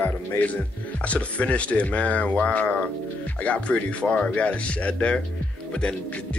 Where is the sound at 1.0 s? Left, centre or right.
Left.